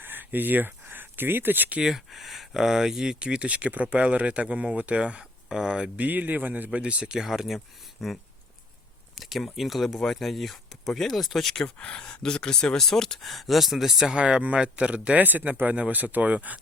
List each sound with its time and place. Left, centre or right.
0.0 s speech: right
2.0 s speech: centre; by 5.2 s right
5.5 s speech: centre
6.0 s speech: right
6.7 s speech: right
7.2 s speech: centre
11.6 s speech: centre
14.3 s speech: right
15.3 s speech: right